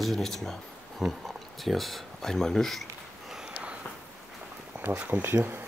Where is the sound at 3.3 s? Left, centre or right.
Centre.